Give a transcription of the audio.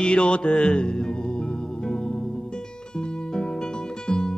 Tiroteo.